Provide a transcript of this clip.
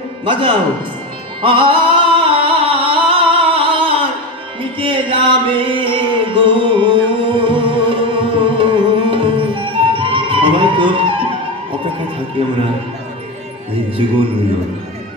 বাজাও। আর মিটে যাবে গো। সবাই তো অপেক্ষা থাকি আমরা যে যুগল মিলন।